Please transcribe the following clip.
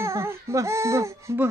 Ba, ba, ba.